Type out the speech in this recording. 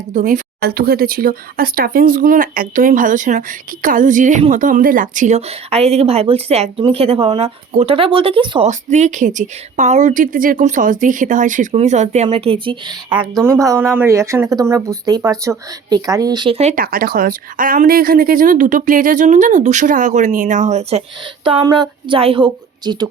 একদমই ফালতু খেতে ছিল। আর স্টাফিংসগুলো না একদমই ভালো ছিল না, কি কালো জিরের মতো আমাদের লাগছিল। আর এদিকে ভাই বলছে যে একদমই খেতে পারো না। গোটাটা বলতে কি সস দিয়ে খেয়েছি, পাউরুটিতে যেরকম সস দিয়ে খেতে হয় সেরকমই সস দিয়ে আমরা খেয়েছি। একদমই ভালো না। আমার রিয়াকশান দেখে তোমরা বুঝতেই পারছো, বেকারই সেখানে টাকাটা খরচ। আর আমাদের এখান থেকে যেন দুটো প্লেটের জন্য যেন 200 টাকা করে নিয়ে নেওয়া হয়েছে। তো আমরা যাই হোক যেটুকু।